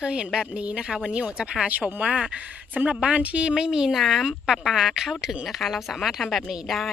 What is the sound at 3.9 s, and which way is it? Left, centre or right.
Speech, centre.